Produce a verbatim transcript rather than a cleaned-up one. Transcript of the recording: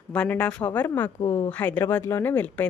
One and half hour మాకు హైదరాబాద్లోనే వెళ్ళిపోయింది.